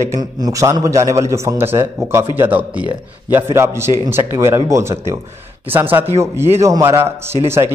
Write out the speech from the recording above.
लेकिन नुकसान पहुंचाने वाली जो फंगस है वो काफ़ी ज़्यादा होती है, या फिर आप जिसे इंसेक्ट वगैरह भी बोल सकते हो। किसान साथियों, ये जो हमारा सिलीसाइक्लिक